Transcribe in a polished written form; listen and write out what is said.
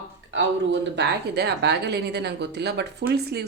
ಅವರು ಒಂದು ಬ್ಯಾಗ್ ಇದೆ, ಆ ಬ್ಯಾಗಲ್ಲಿ ಏನಿದೆ ನಂಗೆ ಗೊತ್ತಿಲ್ಲ, but full sleeve.